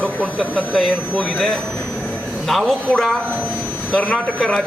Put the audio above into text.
ಅಂತಕ್ಕಂಥ ಏನು ಕೂಗಿದೆ, ನಾವು ಕೂಡ ಕರ್ನಾಟಕ ರಾಜ್ಯ.